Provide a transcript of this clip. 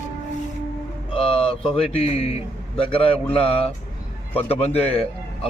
Society దగ్గర ఉన్న కొంతమంది.